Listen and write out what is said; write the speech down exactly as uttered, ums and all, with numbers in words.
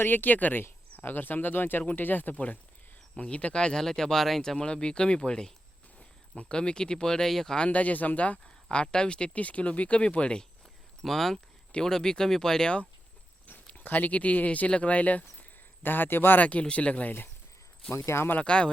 एक एकर आहे, अगर समजा दोन चार गुंठे जास्त पडन. मग इथं काय झालं, त्या बारा इंचामुळं बी कमी पडले. मग कमी किती पडले, एक अंदाजे समजा अठ्ठावीस ते तीस किलो बी कमी पडले. मग तेवढं बी कमी पडल्यावर खाली किती शिल्लक राहिलं, दहा ते बारा किलो शिल्लक राहिलं. मग ते आम्हाला काय.